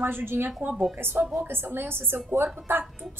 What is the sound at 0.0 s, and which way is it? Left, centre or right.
A woman's voice, right.